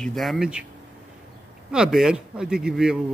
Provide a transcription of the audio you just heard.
Damage. Not bad. I think you'd be able to.